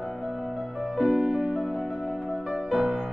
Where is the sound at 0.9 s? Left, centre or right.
Centre.